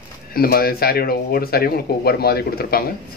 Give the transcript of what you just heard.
இந்த மாதிரி சாரியோட ஒவ்வொரு சாரியும் உங்களுக்கு ஒவ்வொரு மாதிரி கொடுத்துருப்பாங்க.